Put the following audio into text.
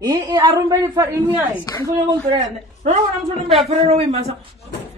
A rumbeli pfarelo inwi ai. Ni songo nyanga u nṱulela nṋe. Ndo no vhona muthu o humbela pfarelo o ima so.